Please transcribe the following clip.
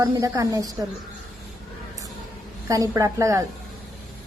మీద కన్నేసేటోళ్ళు. కానీ ఇప్పుడు అట్లా కాదు.